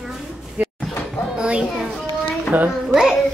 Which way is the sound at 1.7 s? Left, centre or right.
Centre.